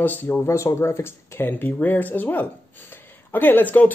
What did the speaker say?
Your reverse holographics can be rares as well. Okay, let's go